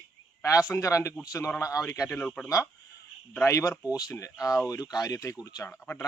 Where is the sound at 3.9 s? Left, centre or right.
Left.